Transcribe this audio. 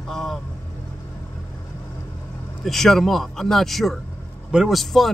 It shut them off. I'm not sure, but it was fun.